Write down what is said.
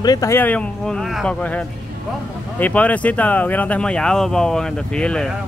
Ahí había un poco de gente. Y pobrecita, hubieran desmayado, bobo, en el desfile.